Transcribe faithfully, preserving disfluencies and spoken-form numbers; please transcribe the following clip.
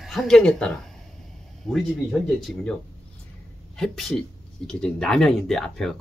환경에 따라 우리 집이 현재 지금요 햇빛 이렇게 남향인데 앞에가.